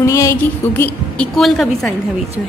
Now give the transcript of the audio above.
नहीं आएगी क्योंकि इक्वल का भी साइन है बीच में।